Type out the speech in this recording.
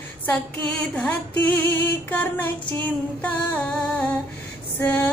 Sakit hati karena cinta.